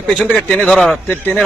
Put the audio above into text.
পেছন থেকে টেনে ধরা, টেনে।